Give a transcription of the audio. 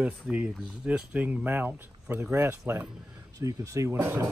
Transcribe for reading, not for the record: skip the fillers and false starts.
With the existing mount for the GrassFlap, so you can see when it's in